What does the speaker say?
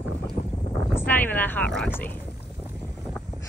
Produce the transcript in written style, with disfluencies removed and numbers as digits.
It's not even that hot, Roxy.